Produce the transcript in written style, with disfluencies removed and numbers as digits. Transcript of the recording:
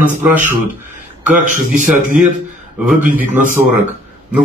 Спрашивают, как 60 лет выглядеть на 40. Ну.